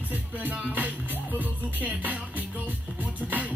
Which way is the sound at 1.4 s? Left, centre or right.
Right.